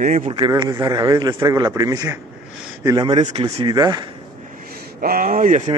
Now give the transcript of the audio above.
Por quererles dar a ver, les traigo la primicia y la mera exclusividad. Ay, así me